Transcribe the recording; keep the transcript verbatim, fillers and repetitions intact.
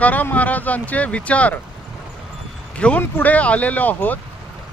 तुकाराम महाराजांचे विचार घेऊन पुढे आलेलो आहोत.